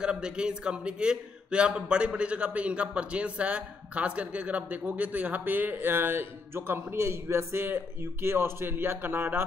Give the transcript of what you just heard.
अगर आप देखें इस कंपनी के तो यहाँ पर बड़े बड़े जगह पे इनका प्रेजेंस है। खास करके अगर आप देखोगे तो यहाँ पे जो कंपनी है USA, UK, Australia, Canada.